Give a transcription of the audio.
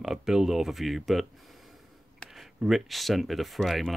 build overview, but Rich sent me the frame and